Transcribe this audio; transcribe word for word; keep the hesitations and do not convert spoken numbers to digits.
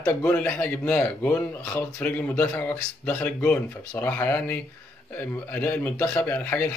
حتى الجون اللي إحنا جبناه جون خبطت في رجل المدافع وعكس دخل الجون. فبصراحة يعني أداء المنتخب يعني الحاجة.